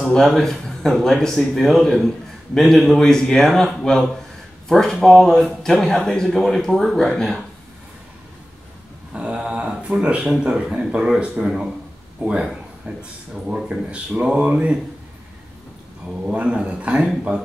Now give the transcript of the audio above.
2011 Legacy build in Minden, Louisiana. Well, first of all, tell me how things are going in Peru right now. Fuller Center in Peru is doing well. It's working slowly, one at a time, but